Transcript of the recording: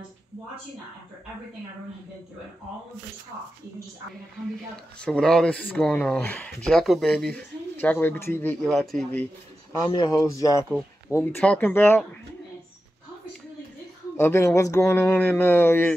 Watching that after everything everyone had been through and all of the talk, even just are going to come together. So with all this is going on, Jackal Baby, Jackal Baby TV, Eli TV. I'm your host, Jackal. What we talking about? Other than what's going on in